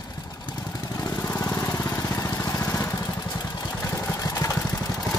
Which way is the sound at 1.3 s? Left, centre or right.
Centre.